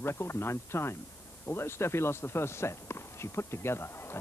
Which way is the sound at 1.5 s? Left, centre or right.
Left.